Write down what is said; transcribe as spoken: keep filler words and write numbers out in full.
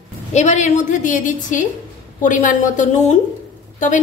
এবার এর মধ্যে দিয়ে দিচ্ছি পরিমাণ মতো নুন। তবে